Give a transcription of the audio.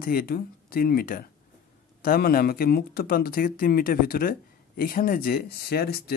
থেকে একটু 3 মিটার। তার মানে আমাকে মুক্ত প্রান্ত থেকে 3 মিটার ভিতরে এখানে যে শেয়ার স্ট্রেস।